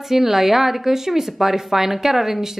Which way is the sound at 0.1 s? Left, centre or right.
Centre.